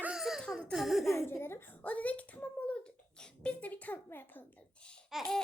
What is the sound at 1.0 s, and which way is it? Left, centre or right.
Speech, left.